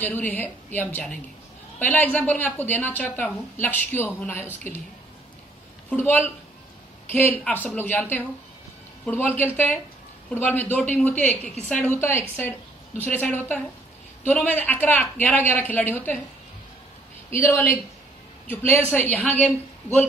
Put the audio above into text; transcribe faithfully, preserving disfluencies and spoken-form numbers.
जरूरी है ये हम जानेंगे। पहला एग्जाम्पल मैं आपको देना चाहता हूँ, लक्ष्य क्यों होना है उसके लिए। फुटबॉल खेल आप सब लोग जानते हो, फुटबॉल खेलते हैं। फुटबॉल में दो टीम होती है, एक एक साइड होता है, एक साइड दूसरे साइड होता है। दोनों में अकरा ग्यारह ग्यारह खिलाड़ी होते हैं। इधर वाले जो प्लेयर्स है यहाँ गेम गोल।